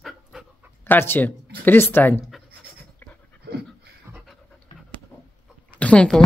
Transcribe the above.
Арчи, перестань.